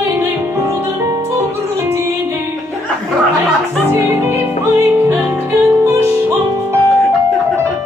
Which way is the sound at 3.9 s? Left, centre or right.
Right.